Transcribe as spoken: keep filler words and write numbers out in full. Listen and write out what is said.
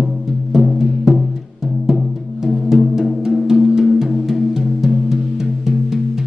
(no speech)